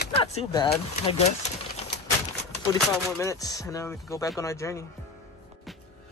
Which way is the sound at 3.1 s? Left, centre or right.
Centre.